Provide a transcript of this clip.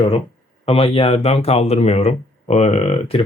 Ama yerden kaldırmıyorum.